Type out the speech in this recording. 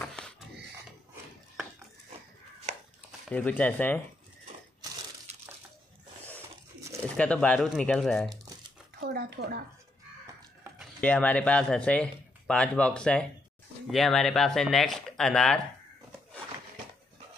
ये कुछ ऐसे हैं। इसका तो बारूद निकल रहा है थोड़ा थोड़ा। ये हमारे पास ऐसे 5 बॉक्स हैं। ये हमारे पास है नेक्स्ट अनार।